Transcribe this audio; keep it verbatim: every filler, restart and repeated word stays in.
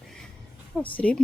О, срібна.